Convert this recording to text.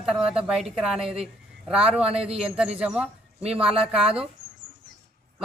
తర్వాత బయటికి రారు అనేది ఎంత నిజమో మేము అలా కాదు.